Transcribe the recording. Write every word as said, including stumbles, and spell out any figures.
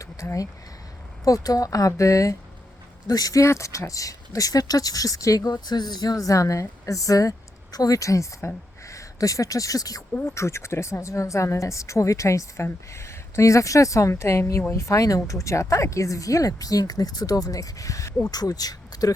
Tutaj po to, aby doświadczać, doświadczać wszystkiego, co jest związane z człowieczeństwem. Doświadczać wszystkich uczuć, które są związane z człowieczeństwem. To nie zawsze są te miłe i fajne uczucia. Tak, jest wiele pięknych, cudownych uczuć, których